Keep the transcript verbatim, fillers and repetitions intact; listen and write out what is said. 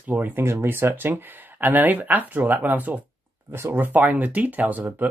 Exploring things and researching. And then even after all that, when I'm sort of sort of refining the details of a book,